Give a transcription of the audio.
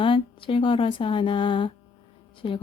실 걸어서 하나, 실.